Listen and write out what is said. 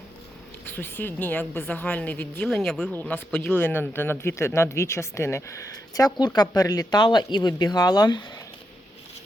В сусіднє, якби загальне відділення, вигул у нас поділений на дві частини. Ця курка перелітала і вибігала.